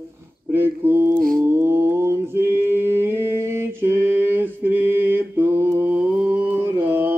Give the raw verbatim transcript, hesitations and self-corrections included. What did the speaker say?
Precum zice Scriptura.